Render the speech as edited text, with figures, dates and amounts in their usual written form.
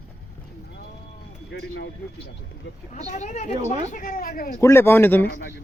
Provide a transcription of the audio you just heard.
कुठले पाहुणे तुम्ही?